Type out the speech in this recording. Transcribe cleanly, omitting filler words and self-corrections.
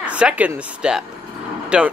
Second step, don't